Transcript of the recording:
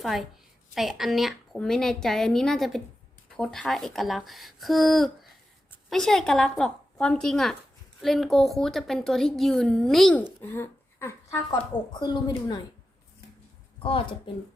ไฟ แต่อันเนี้ยผมไม่แน่ใจ อันนี้น่าจะเป็นโพสท่าเอกลักษณ์ คือ ไม่ใช่เอกลักษณ์หรอก ความจริงอะเรนโกคุจะเป็นตัวที่ยืนนิ่งนะฮะ อ่ะ ถ้ากอดอกขึ้นรูปให้ดูหน่อย ก็จะเป็น